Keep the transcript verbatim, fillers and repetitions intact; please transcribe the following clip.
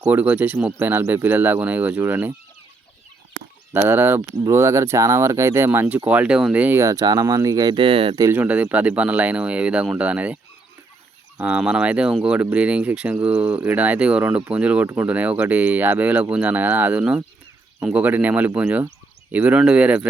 కోడికి వచ్చేసి ముప్పై నలభై పిల్లల దాకా ఉన్నాయి. ఇగో చూడండి, దగ్గర బ్రో దగ్గర చాలా వరకు అయితే మంచి క్వాలిటీ ఉంది. ఇక చాలా మందికి అయితే తెలిసి ఉంటుంది ప్రదీప్ అన్న లైన్ ఏ విధంగా ఉంటుంది అనేది. మనమైతే ఇంకొకటి బ్రీడింగ్ సెక్షన్కు ఇక్కడ అయితే రెండు పుంజులు కొట్టుకుంటున్నాయి. ఒకటి యాభై వేల పుంజు అన్న కదా అదును, ఇంకొకటి నెమలి పుంజు. ఇవి రెండు వేరే.